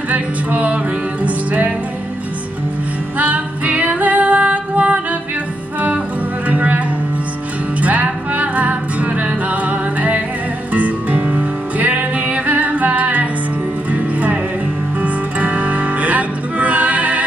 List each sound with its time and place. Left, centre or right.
0.1 s singing: right
1.2 s music: right
3.2 s music: right
6.5 s music: right
7.8 s music: right